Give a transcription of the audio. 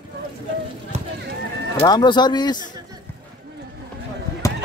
राम्रो सर्भिस।